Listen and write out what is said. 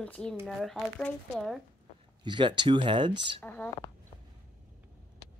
See another head right there. He's got two heads? Uh-huh.